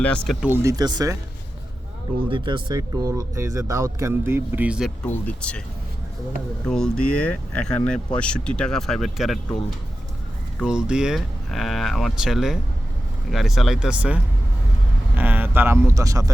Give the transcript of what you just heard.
আজকে টোল দিতেছে, টোল এই যে দাউদকান্দি ব্রিজের টোল দিচ্ছে। টোল দিয়ে এখানে 65 টাকা প্রাইভেট কারের টোল দিয়ে আমার ছেলে গাড়ি চালাইতেছে, তার আম্মু তার সাথে।